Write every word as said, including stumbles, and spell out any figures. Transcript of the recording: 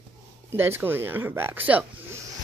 That's going on her back. So.